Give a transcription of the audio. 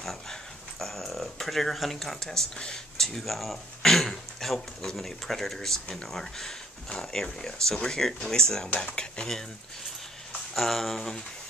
Predator hunting contest to help eliminate predators in our area. So we're here at Oasis Outback, and